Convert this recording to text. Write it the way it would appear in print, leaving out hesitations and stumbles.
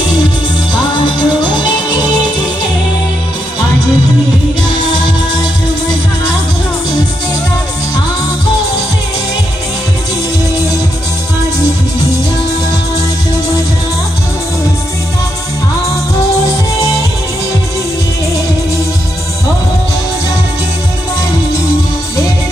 बातों में कीजिए आज की रात मजा हुस्न का आंखों से लीजिए, आज की रात मजा हुस्न का आंखों से लीजिए। ओ जाके कुर्बानी।